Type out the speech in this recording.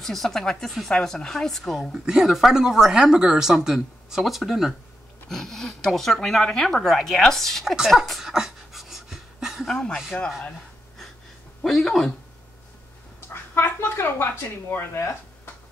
Seen something like this since I was in high school. Yeah, they're fighting over a hamburger or something. So what's for dinner? Well, certainly not a hamburger, I guess. Oh my God. Where are you going? I'm not going to watch any more of that.